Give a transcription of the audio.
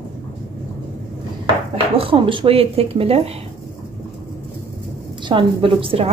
رح بخهم بشوية هيك ملح عشان يدبلوا بسرعة.